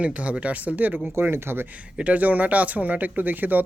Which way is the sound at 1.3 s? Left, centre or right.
Right.